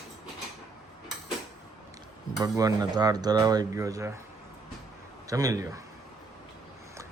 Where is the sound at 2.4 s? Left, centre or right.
Centre.